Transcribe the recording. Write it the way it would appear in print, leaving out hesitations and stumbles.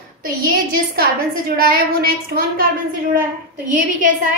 तो ये जिस कार्बन से जुड़ा है वो next one carbon से जुड़ा है, तो ये भी कैसा है?